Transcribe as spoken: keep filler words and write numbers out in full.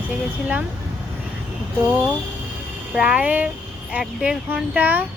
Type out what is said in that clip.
এসে গেছিলাম। তো প্রায় এক দেড় ঘন্টা।